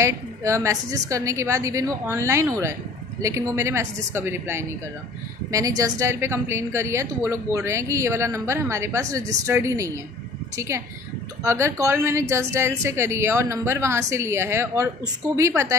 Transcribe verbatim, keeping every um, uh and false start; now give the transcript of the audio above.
Messages करने के बाद इवन वो ऑनलाइन हो रहा है, लेकिन वो मेरे मैसेजेस का भी रिप्लाई नहीं कर रहा। मैंने जस्ट डायल पे कंप्लेन करी है तो वो लोग बोल रहे हैं कि ये वाला नंबर हमारे पास रजिस्टर्ड ही नहीं है। ठीक है, तो अगर कॉल मैंने जस्ट डायल से करी है और नंबर वहाँ से लिया है और उसको भी पता है।